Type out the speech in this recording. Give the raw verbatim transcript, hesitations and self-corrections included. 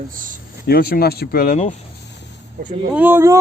I osiemnaście P L N-ów. Uwaga!